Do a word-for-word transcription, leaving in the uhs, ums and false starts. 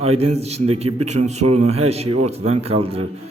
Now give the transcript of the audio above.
Aileniz içindeki bütün sorunu, her şeyi ortadan kaldırır.